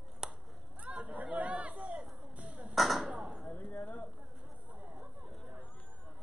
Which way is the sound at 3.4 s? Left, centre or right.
Left.